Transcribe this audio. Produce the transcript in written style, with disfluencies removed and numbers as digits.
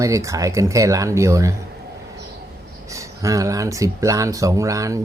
ไม่ได้ขายกันแค่ล้านเดียวนะ5 ล้าน10 ล้าน2 ล้าน